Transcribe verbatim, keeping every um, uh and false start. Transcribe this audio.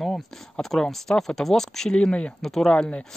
Но открою вам состав. Это воск пчелиный, натуральный.